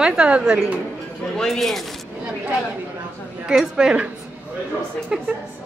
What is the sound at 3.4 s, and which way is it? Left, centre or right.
Speech, centre.